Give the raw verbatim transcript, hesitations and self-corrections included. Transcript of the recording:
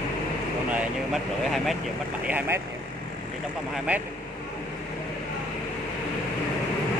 Con này như mét rưỡi hai mét, chiều mét bảy hai mét, thì trong tầm hai mét.